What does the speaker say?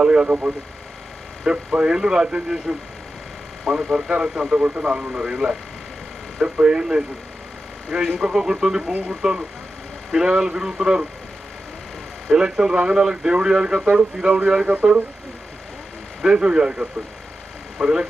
కాకపోతే 70 ఏళ్ళు రాజ్యం చేసింది మన సర్కార్ వచ్చి అంత కొడితే 4.5 ఏళ్ళ 70 ఏళ్ళు వేసింది. ఇక ఇంకొక గుర్తుంది, పువ్వు గుర్తులు. పిల్లగాళ్ళు తిరుగుతున్నారు. ఎలక్షన్ రాగానే వాళ్ళకి దేవుడి యాదికి వస్తాడు, శ్రీరాముడి యాదికి వస్తాడు, దేశం యాదికి వస్తాడు. మరి ఎలక్షన్.